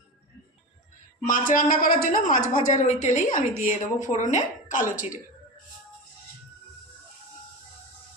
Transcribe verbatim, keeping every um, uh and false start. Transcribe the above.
মাছ রান্না করার জন্য মাছ ভাজার ওই তেলেই আমি দিয়ে দেবো ফোড়নে কালো জিরে।